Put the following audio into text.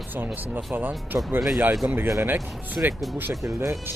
Sonrasında falan çok böyle yaygın bir gelenek. Sürekli bu şekilde.